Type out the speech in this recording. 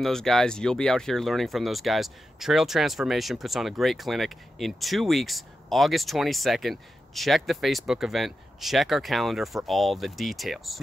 Those guys. You'll be out here learning from those guys. Trail Transformation puts on a great clinic in 2 weeks, August 22nd. Check the Facebook event. Check our calendar for all the details.